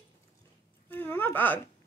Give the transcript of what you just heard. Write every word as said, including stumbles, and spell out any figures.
They're not bad.